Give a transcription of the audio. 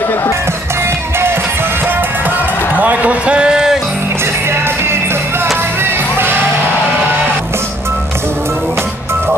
Michael Tang.